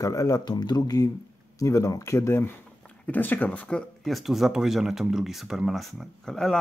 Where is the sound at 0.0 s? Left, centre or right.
Left; by 3.8 s centre.